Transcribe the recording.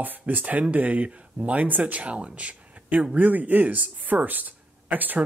This 10-day mindset challenge, it really is first external.